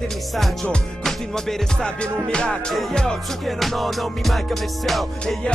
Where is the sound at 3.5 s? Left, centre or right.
Centre.